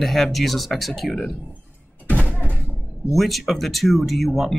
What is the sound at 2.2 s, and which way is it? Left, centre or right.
Thunk, left.